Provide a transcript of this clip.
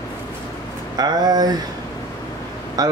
I